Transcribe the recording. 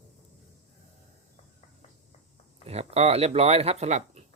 นะครับก็เรียบร้อยนะครับสำหรับ